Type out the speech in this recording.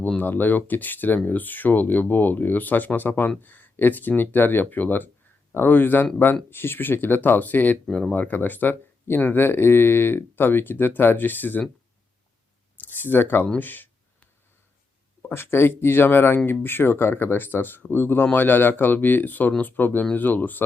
Bunlarla yok yetiştiremiyoruz. Şu oluyor, bu oluyor. Saçma sapan etkinlikler yapıyorlar. Yani o yüzden ben hiçbir şekilde tavsiye etmiyorum arkadaşlar. Yine de tabii ki de tercih sizin. Size kalmış. Başka ekleyeceğim herhangi bir şey yok arkadaşlar. Uygulamayla alakalı bir sorunuz, probleminiz olursa.